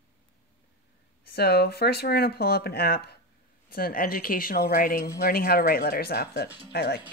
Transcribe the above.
So first we're going to pull up an app. It's an educational writing, learning how to write letters app that I like.